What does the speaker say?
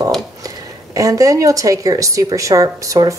And then you'll take your super sharp sort of